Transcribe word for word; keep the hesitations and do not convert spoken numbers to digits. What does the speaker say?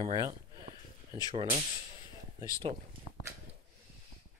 Camera out, and sure enough, they stop.